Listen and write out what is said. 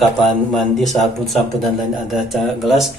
Kapan mandi, sabun, sampo dan lain, ada gelas.